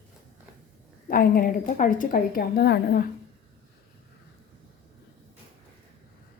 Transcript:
ഇങ്ങനെ എടുത്ത് കഴിക്കാവുന്നതാണ്.